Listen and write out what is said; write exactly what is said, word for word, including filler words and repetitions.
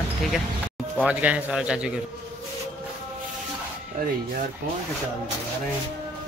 ठीक है, पहुंच गए हैं सौरभ चाचू के। अरे यार कौन सा चाबी लगा रहे हैं।